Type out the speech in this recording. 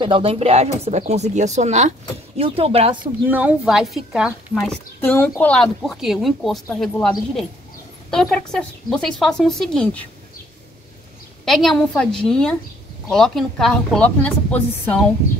Pedal da embreagem, você vai conseguir acionar e o teu braço não vai ficar mais tão colado, porque o encosto está regulado direito. Então eu quero que vocês façam o seguinte: peguem a almofadinha, coloquem no carro, coloquem nessa posição.